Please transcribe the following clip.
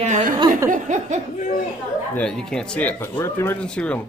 Yeah, you can't see it, but we're at the emergency room.